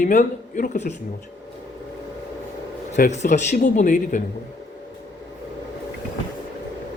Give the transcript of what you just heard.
이면 이렇게 쓸 수 있는 거죠. 그래서 x가 15분의 1이 되는 거예요.